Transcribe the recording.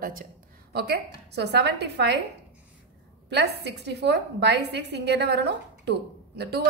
போட்டாச்சு. Okay, so 75 plus 64 by 6, இங்கே என்ன வரணும்? 2. இந்த 2.